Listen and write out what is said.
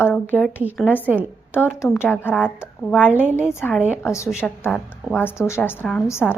आरोग्य ठीक नसेल तर तुमच्या घरात वाळलेले झाडे असू शकतात. वास्तुशास्त्रानुसार.